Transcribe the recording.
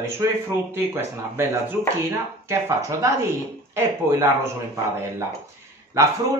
I suoi frutti, questa è una bella zucchina che faccio a dadini e poi la rosolo in padella. La frulla.